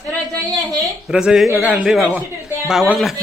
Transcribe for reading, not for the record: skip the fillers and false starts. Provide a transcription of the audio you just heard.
रजाई आहे. रजाई बघा आणले भावा भावाला.